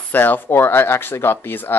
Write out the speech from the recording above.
Self, or I actually got these